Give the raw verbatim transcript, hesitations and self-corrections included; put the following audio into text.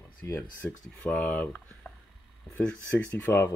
He had a sixty-five, sixty-five.